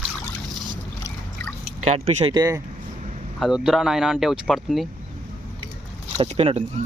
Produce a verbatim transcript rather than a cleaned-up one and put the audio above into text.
Cat fish అయితే అది వద్దురా నాయన అంటే వచ్చి పడుతుంది, చచ్చిపోయినట్టుంది.